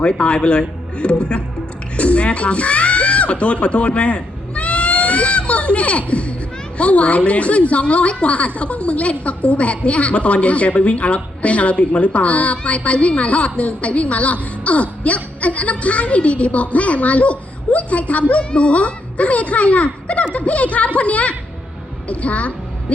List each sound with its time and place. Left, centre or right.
0.0 s a woman's voice: left